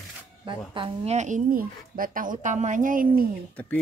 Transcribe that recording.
Batangnya ini, batang utamanya ini. Tapi